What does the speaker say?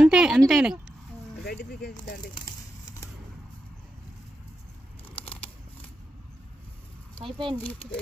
అంతే అంతేలే. గడ్డి పీకేసి. అయిపోయింది.